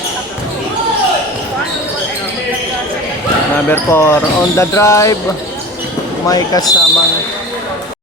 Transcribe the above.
Number 4 on the drive. May kasamang.